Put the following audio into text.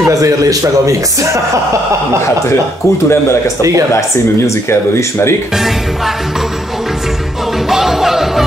Vezérlés meg a mix. Hát kultúremberek ezt a Padlás című musicalből ismerik.